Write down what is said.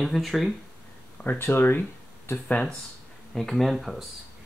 Infantry, artillery, defense, and command posts.